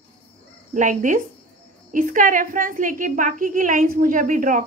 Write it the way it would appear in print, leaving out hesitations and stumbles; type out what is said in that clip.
Like this. इसका reference लेके बाकी की लाइंस मुझे अभी ड्रॉ।